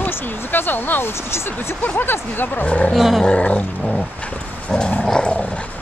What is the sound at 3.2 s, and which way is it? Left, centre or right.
Roaring cats, centre.